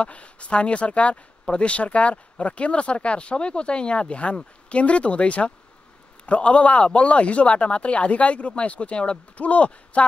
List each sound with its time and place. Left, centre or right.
0.0 s speech: left